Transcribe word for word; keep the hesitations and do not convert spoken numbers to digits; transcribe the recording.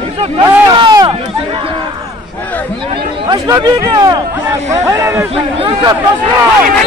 Taşla! Taşla bir. Taşla!